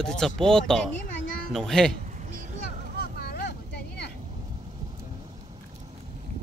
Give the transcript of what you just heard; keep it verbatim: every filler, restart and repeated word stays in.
Thì support nông he.